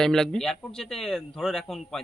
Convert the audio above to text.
Time লাগবে? Airport যেতে ধরে রাখুন।